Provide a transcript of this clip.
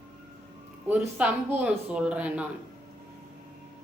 ஒரு சம்பவம் சொல்கிறேன் நான்.